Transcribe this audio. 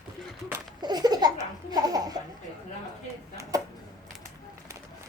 일부러 안 꾸며서 그런 거 아닐까? 이 드라마 캐릭터?